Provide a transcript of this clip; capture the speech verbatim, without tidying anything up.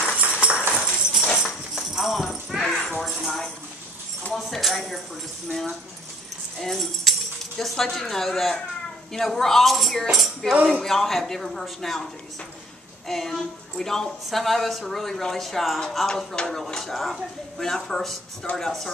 I want to praise the Lord tonight. I'm gonna sit right here for just a minute and just let you know that, you know, we're all here in this building. We all have different personalities. And we don't, some of us are really, really shy. I was really, really shy when I first started out serving.